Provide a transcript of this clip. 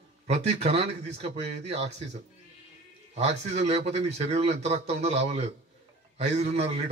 ప్రతి కణానికి తీసుకుపోయేది oxygen. Oxygen లేకపోతే నీ శరీరంలో ఎంత రక్తం ఉన్నా లాభం లేదు. 5.5 లీటర్.